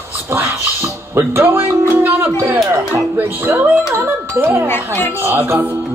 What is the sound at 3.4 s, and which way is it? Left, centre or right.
Music, right.